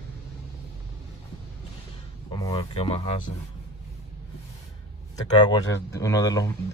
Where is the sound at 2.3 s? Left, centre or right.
Centre.